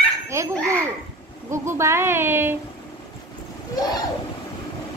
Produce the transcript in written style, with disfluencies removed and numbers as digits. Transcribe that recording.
A Gugu, Gugu bye.